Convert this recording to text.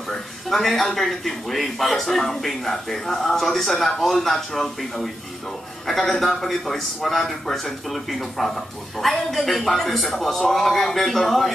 Na may alternative way para sa mga pain natin. So this is an all natural pain away pillow. Ang kagandahan pa nito is 100% Filipino product po to. Ay, ang galing. And patented po. Yan ang gusto ko. So ang nag-inventor po Pinoy.